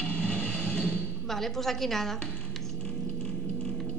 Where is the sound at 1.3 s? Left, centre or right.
Centre.